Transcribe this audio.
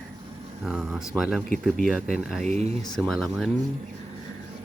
Semalam kita biarkan air semalaman.